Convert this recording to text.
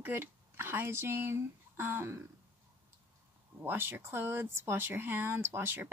Good hygiene. Wash your clothes, wash your hands, wash your